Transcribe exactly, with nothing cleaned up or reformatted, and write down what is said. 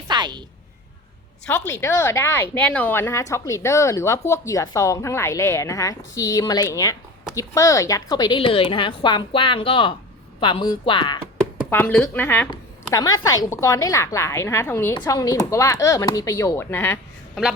ใส่ shock leader ได้แน่นอนนะคะ shock leader หรือว่าพวกเหยื่อซองทั้งหลายแหล่นะคะครีมอะไรอย่างเงี้ย gripper ยัดเข้าไปได้เลยนะคะ ความกว้างก็ฝ่ามือกว่า ความลึกนะคะ สามารถใส่อุปกรณ์ได้หลากหลายนะคะ ตรงนี้ช่องนี้หนูก็ว่าเออมันมีประโยชน์นะคะสำหรับ